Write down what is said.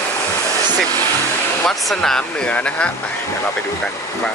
10 วัดสนามเหนือนะฮะไปเดี๋ยวเราไปดูกันว่า